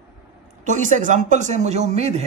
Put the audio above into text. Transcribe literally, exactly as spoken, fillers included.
तो इस एग्जाम्पल से मुझे उम्मीद है।